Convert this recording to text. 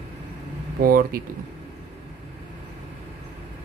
42.